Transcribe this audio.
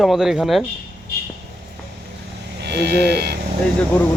আমাদের এখানে এই যে গরুগুলো।